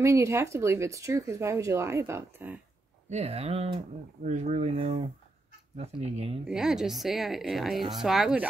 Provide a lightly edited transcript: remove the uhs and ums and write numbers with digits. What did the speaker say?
I mean, you'd have to believe it's true, because why would you lie about that? Yeah, I don't. There's really nothing to gain. Yeah, just say I. So I would.